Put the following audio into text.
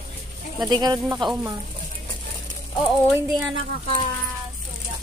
Madi ka rin makauma. Oo, hindi nga nakakasuya.